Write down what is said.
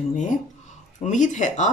में। उम्मीद है आप।